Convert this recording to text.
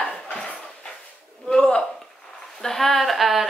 Det här är